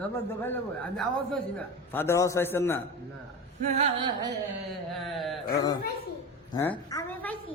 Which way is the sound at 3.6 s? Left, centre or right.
Right.